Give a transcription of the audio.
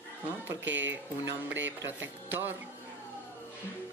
¿no? Porque un hombre protector.